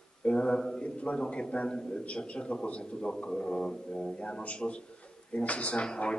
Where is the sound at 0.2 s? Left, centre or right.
Left.